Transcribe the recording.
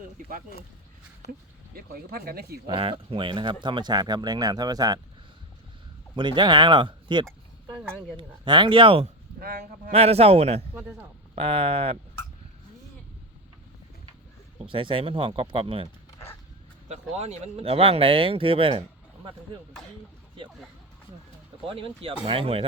สิปักมือ เบ็ดข่อยคือพันกันในขีด ปลาห่วยนะครับ ธรรมชาติครับแรงน้ำธรรมชาติ มื้อนี้จักหางเหรอเทียด ตั้งหางเดียวนี่ล่ะ หางเดียว หางครับ มาแต่เช้าน่ะ มาแต่เช้า ปาด ผมใส่ๆมันห้องกรอบๆเหมือน แต่คอนี่มัน ระว่างไหนมันถือไปนั่น มันมาทางเครื่องผมที่เทียบ แต่คอนี่มันเทียบ ไม้ห่วย